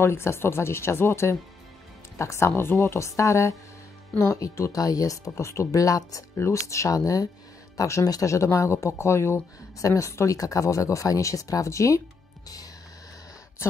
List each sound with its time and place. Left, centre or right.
0.0 s speech: left
3.2 s speech: left
6.5 s speech: left
9.8 s speech: left
13.6 s speech: left